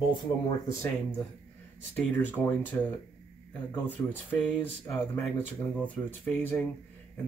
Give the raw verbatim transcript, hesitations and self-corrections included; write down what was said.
Both of them work the same. The stator's going to uh, go through its phase, uh, the magnets are gonna go through its phasing, and